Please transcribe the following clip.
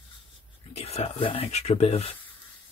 Give that that extra bit of